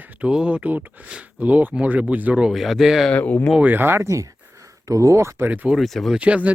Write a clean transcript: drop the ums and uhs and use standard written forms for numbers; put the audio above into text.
То тут лох може бути здоровий. А де умови гарні, то лох перетворюється в величезне.